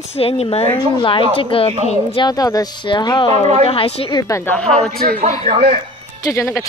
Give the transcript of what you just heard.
前你们来这个平交道的时候，都还是日本的号志，就那个。